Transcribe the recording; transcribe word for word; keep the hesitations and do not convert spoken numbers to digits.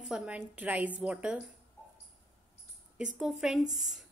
Ferment rice water. इसको friends.